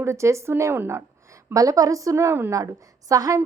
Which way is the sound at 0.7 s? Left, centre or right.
Right.